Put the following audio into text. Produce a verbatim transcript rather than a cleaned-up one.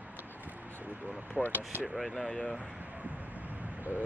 So we doing the parking shit right now, y'all. Uh,